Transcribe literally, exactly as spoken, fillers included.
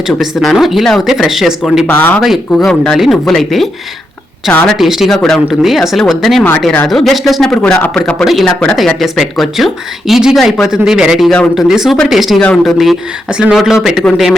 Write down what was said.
చూపిస్తున్నాను. ఇలా అయితే ఫ్రెష్ చేసుకోండి. బాగా ఎక్కువగా ఉండాలి నువ్వులైతే. చాలా టేస్టీగా కూడా ఉంటుంది. అసలు వద్దనే మాటే రాదు. గెస్ట్లు వచ్చినప్పుడు కూడా అప్పటికప్పుడు ఇలా కూడా తయారు చేసి పెట్టుకోవచ్చు. ఈజీగా అయిపోతుంది, వెరైటీగా ఉంటుంది, సూపర్ టేస్టీగా ఉంటుంది. అసలు నోట్లో పెట్టుకుంటే.